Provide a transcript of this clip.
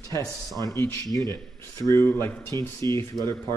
Tests on each unit through like Teensy, through other parts.